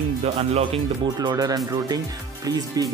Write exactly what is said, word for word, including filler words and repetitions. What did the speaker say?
The unlocking the bootloader and rooting, please be